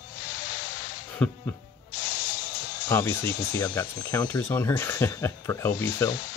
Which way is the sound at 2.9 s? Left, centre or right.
Centre.